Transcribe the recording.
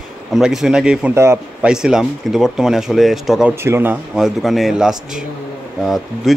আমরা কিছুদিন আগে এই ফোনটা পাইছিলাম, কিন্তু বর্তমানে আসলে স্টক আউট ছিল না আমাদের দোকানে। লাস্ট 2।